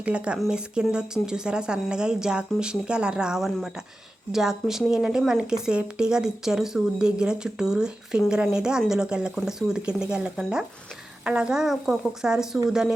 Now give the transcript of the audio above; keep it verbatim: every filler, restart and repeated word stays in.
ఇలా మెస్ కింద వచ్చింది చూసారా సన్నగా, ఈ జాక్ మిషన్కి అలా రావన్నమాట. జాక్ మిషన్ ఏంటంటే మనకి సేఫ్టీగా అది ఇచ్చారు. సూది దగ్గర చుట్టూరు ఫింగర్ అనేది అందులోకి వెళ్ళకుండా, సూది కిందకి వెళ్ళకుండా. అలాగా ఒక్కొక్కసారి సూది అనేది.